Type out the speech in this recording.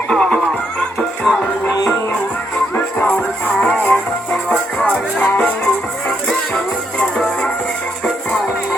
คนนี้ ไม่ตรงใจ แต่ว่าคนไหน ฉันเจอ คน